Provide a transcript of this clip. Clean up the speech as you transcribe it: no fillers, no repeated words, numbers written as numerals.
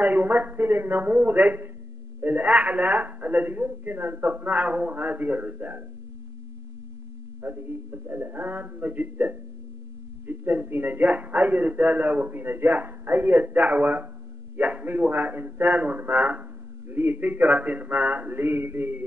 يمثل النموذج الأعلى الذي يمكن أن تصنعه هذه الرسالة. هذه مسألة هامة جدا جدا في نجاح أي رسالة وفي نجاح أي دعوة يحملها إنسان ما لفكرة ما.